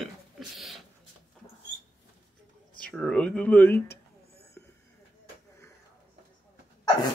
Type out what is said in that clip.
Turn on the light.